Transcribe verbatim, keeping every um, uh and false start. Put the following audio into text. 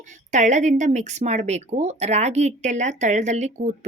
ತಳದಿಂದ mix ಮಾಡಬೇಕು. ರಾಗಿ ಹಿಟ್ಟೆಲ್ಲ ತಳದಲ್ಲಿ ಕೂತ್.